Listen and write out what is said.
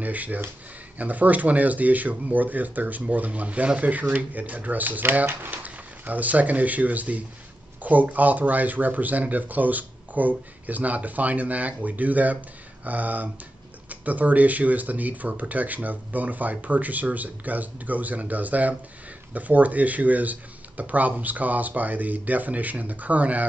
Initiative. And the first one is the issue of if there's more than one beneficiary. It addresses that. The second issue is the, quote, authorized representative, close quote, is not defined in that. We do that. The third issue is the need for protection of bona fide purchasers. It goes in and does that. The fourth issue is the problems caused by the definition in the current Act.